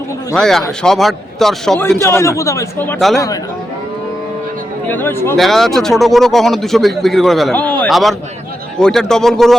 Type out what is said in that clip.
ভাই, সব হাট তো আর সব দিন সমান না। তাহলে? ঠিক আছে ভাই, সব। দেখা যাচ্ছে ছোট গরু কখনো 200 বিক্রি করে ফেলেন, আবার ওইটার ডবল গরু।